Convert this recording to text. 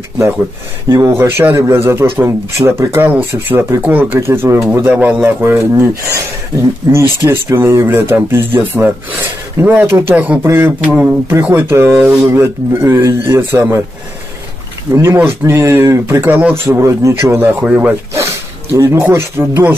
Нахуй. Его угощали, блядь, за то, что он всегда прикалывался, всегда приколы какие-то выдавал, нахуй, неестественные, блядь, там, пиздец, нахуй. Ну, а тут, нахуй, приходит, он, блядь, это самое, не может не приколоться, вроде ничего, нахуй, ебать. И, ну, хочет дозу.